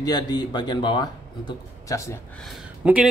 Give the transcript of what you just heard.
Dia di bagian bawah untuk casnya. Mungkin.